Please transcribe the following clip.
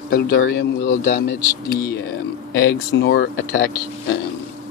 Paludarium will damage the eggs nor attack.